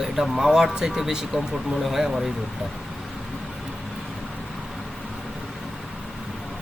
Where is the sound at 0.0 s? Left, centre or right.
Centre.